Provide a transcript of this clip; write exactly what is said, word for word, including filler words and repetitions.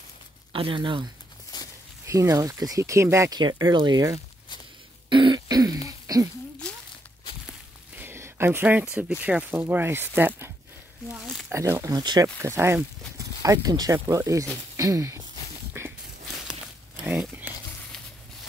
I don't know. He knows because he came back here earlier. I'm trying to be careful where I step. Why? I don't want to trip because I am, I can trip real easy. Right?